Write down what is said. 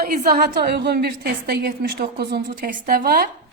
İzahata uyğun bir testdə 79-cu testdə var.